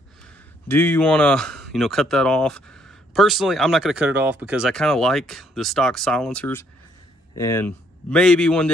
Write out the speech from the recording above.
Do you want to, you know, cut that off? Personally, I'm not going to cut it off because I kind of like the stock silencers, and maybe one day.